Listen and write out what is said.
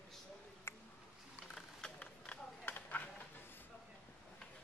Okay.